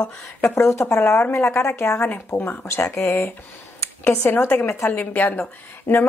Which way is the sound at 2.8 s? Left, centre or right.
Left.